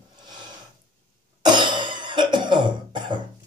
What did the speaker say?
(no speech)